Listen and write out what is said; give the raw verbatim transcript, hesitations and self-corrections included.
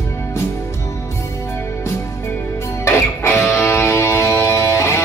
(no speech)